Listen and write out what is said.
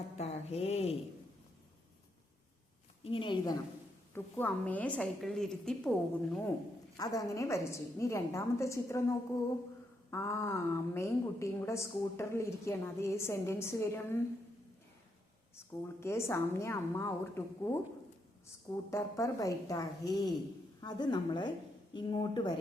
ഹേ. ഇങ്ങനെ എഴുതണം. ടുക്കു അമ്മയെ സൈക്കിളിലിരുത്തി പോകുന്നു. അതങ്ങനെ വരച്ചു. ഇനി രണ്ടാമത്തെ ചിത്രം നോക്കൂ. ആ അമ്മയും കുട്ടിയും കൂടെ സ്കൂട്ടറിൽ ഇരിക്കുകയാണ്. അത് ഏത് സെൻറ്റൻസ് വരും? സ്കൂൾ കെ സാമനെ അമ്മ our Tukku scooter പർ ബൈഠാ ഹേ. അത് നമ്മൾ ഇങ്ങോട്ട് വരയ്ക്കും.